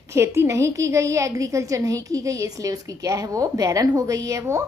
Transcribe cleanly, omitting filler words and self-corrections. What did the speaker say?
खेती नहीं की गई है, एग्रीकल्चर नहीं की गई है, इसलिए उसकी क्या है, वो बैरन हो गई है वो।